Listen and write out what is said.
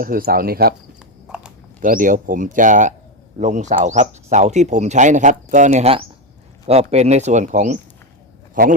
ก็คือเสานี้ครับ ก็เดี๋ยวผมจะลงเสาครับ เสาที่ผมใช้นะครับ ก็เนี่ยฮะ ก็เป็นในส่วนของ